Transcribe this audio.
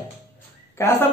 कैसा?